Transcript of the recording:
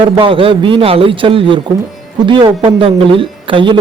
தொடர்பாக வீண் அலைச்சல் இருக்கும். புதிய ஒப்பந்தங்களில் கையெழுத்து.